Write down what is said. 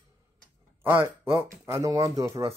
All right, well, I know what I'm doing for the rest.